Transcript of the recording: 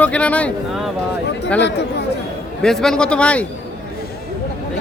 কেনা নাই? তাহলে বেচবেন কত ভাই?